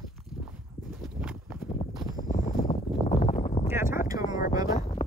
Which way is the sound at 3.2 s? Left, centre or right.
Left.